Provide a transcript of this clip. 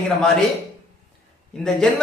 மாதிரி இந்த ஜென்ம.